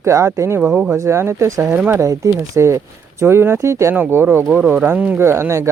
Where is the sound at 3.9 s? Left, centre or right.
Right.